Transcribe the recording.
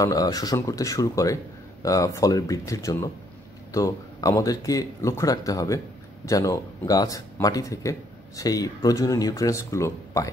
শোষণ করতে শুরু করে ফলের বৃদ্ধির জন্য। তো আমাদেরকে লক্ষ্য রাখতে হবে যেন গাছ মাটি থেকে সেই প্রয়োজনীয় নিউট্রিয়েন্টসগুলো পায়।